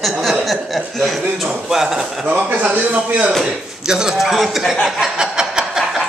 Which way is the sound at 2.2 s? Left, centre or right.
Right.